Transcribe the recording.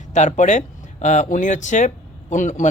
তারপরে উনি হচ্ছে।